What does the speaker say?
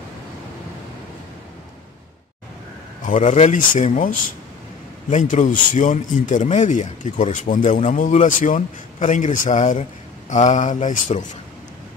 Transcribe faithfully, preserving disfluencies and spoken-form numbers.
Ahora realicemos la introducción intermedia, que corresponde a una modulación para ingresar a la estrofa.